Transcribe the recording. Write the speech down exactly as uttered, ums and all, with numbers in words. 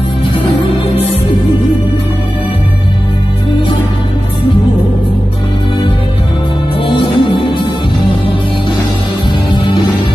당신은